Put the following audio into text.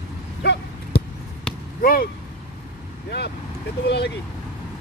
Go. Go. Siap, satu bola lagi.